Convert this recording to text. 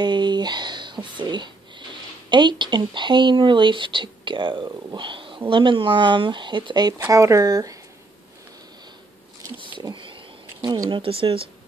Let's see, ache and pain relief to go. Lemon lime. It's a powder. Let's see. I don't even know what this is.